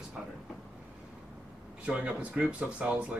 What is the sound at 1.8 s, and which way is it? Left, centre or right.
Speech, centre.